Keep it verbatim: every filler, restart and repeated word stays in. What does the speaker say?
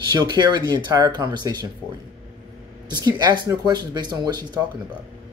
She'll carry the entire conversation for you. Just keep asking her questions based on what she's talking about.